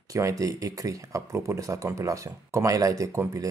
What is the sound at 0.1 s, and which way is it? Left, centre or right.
Speech, right.